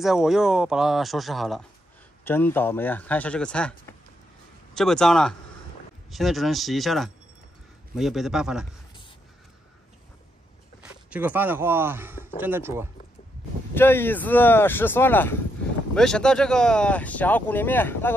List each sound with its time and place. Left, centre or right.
0.0 s speech: centre
10.8 s speech: centre
13.7 s speech: centre